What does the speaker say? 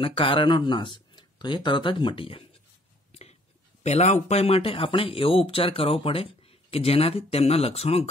અને કારણો નાશ, તો એ તરત જ મટી જાય. પહેલા ઉપાય માટે આપણે એવો ઉપચાર કરવો પડે કે જેનાથી તેમના લક્ષણો.